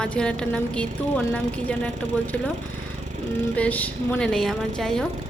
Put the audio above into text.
মাঝখানেরটার নাম গীতু, ওর নাম কি যেন একটা বলছিল, বেশ মনে নেই আমার, যাই হোক।